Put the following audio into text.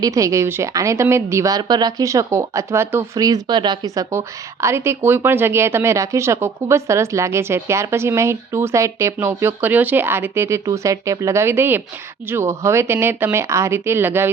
થઈ ગયું છે. આને તમે દીવાર પર રાખી શકો અથવા તો ફ્રીઝ પર રાખી શકો. આ રીતે કોઈ પણ જગ્યાએ તમે રાખી શકો, ખૂબ જ સરસ લાગે છે. ત્યાર પછી મેં અહીં ટુ સાઇડ ટેપનો ઉપયોગ કર્યો છે. આ રીતે તે two side tap લગાવી દઈએ. જુઓ, હવે તેને તમે આ રીતે લગાવી.